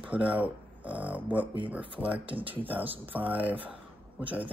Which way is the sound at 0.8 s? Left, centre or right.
Centre.